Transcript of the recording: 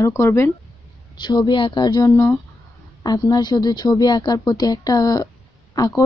করবেন। ছবি আঁকার জন্য আপনার শুধু ছবি আঁকার প্রতি একটা।